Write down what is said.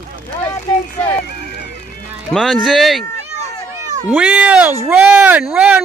Come on, Z. Wheels, run, run.